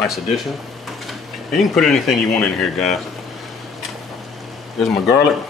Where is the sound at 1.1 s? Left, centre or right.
Centre.